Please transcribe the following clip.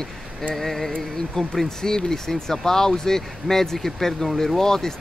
incomprensibili, senza pause, mezzi che perdono le ruote.